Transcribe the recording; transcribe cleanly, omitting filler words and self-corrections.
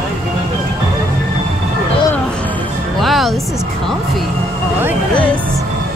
Ugh. Wow, this is comfy. I like this.